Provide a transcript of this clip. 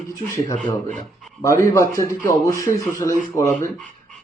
কিছু শেখাতে হবে না। বাড়ির বাচ্চাটিকে অবশ্যই সোশ্যালাইজ করাবেন।